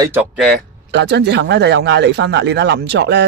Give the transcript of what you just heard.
續嘅。嗱，張致恒咧就又嗌離婚啦，連阿林作咧。